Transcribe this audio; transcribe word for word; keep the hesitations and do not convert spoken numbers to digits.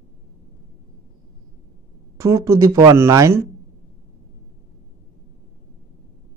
two to the power nine.